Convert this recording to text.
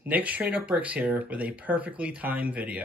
Nick Straight Up Bricks here with a perfectly timed video.